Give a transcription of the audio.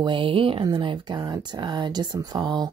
Away, and then I've got just some fall